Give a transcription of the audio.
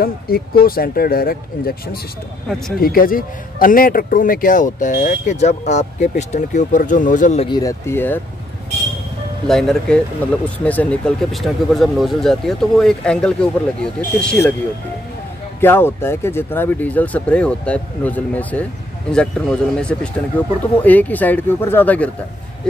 Eco centre direct injection system. अच्छा, ठीक है जी। अन्य ट्रैक्टरों में क्या होता है कि जब आपके पिस्टन के ऊपर जो नोजल लगी रहती है लाइनर के, मतलब उसमें से निकल के पिस्टन के ऊपर जब नोजल जाती है तो वो एक एंगल के ऊपर लगी होती है, तिरछी लगी होती है। क्या होता है कि जितना भी डीजल स्प्रे होता है नोजल में से, इंजेक्टर नोजल में से पिस्टन के ऊपर, तो वो एक ही साइड के ऊपर ज़्यादा गिरता है।